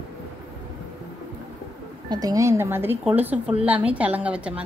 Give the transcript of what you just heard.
பார்த்திங்கன்னா இந்த மாதிரி கொலுசு ஃபுல்லாமே சலங்கை வச்ச மாதிரி.